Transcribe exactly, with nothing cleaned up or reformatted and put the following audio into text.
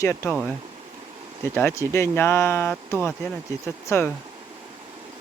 Chết thôi thì trái chỉ để nhà tua thế là chỉ sơ sơ.